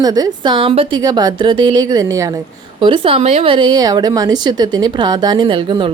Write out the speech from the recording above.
സാമ്പത്തിക ഭദ്രതയിലേക്ക് തന്നെയാണ്. ഒരു സമയം വരെയേ അവിടെ മനുഷ്യത്വത്തിന് പ്രാധാന്യം നൽകുന്നുള്ളൂ.